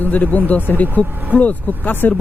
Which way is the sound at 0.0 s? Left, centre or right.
Left.